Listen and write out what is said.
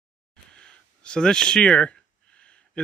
So this shear is